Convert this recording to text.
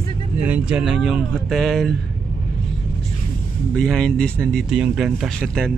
Nandyan lang yung hotel. Behind this, nandito yung Grand Cash Hotel.